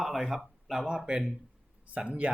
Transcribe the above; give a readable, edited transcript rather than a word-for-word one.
อะไรครับ แปลว่าเป็นสัญญา